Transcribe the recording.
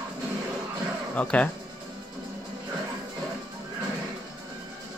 Okay.